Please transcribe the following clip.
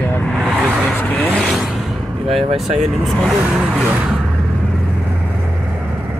É a Avenida Presidente Kennedy. E vai sair ali nos condomínios ali, ó.